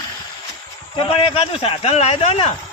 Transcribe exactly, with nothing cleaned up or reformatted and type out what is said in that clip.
તો પણ એકાદું સાધન લાવી દો ને.